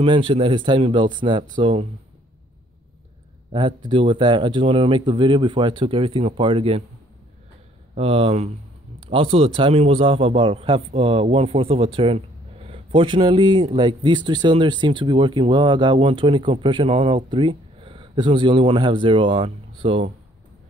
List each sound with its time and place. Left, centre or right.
0.0 s a man's voice: centre
3.5 s speech: centre
7.9 s a man's voice: right